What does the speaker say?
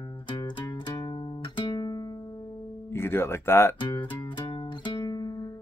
You could do it like that.